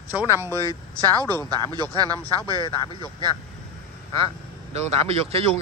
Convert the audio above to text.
Số 56 đường Tạ Mỹ Dục ha, 56B Tạ Mỹ Dục nha. Đó, đường Tạ Mỹ Dục sẽ vuông.